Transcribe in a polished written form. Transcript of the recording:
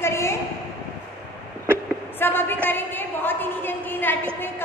करिए, सब अभी करेंगे बहुत ही neat and clean writing में।